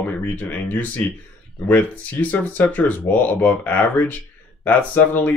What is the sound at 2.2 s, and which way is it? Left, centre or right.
Speech, left.